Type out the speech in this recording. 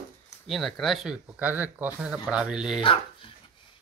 И накрая ще ви покажа какво сме направили.